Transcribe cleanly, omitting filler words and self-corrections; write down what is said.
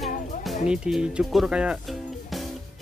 Ini dicukur kayak.